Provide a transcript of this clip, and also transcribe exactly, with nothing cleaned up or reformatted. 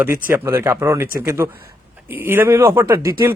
দিচ্ছি আপনাদেরকে, আপনারাও নিচ্ছেন, কিন্তু ইলামি অফারটা ডিটেল।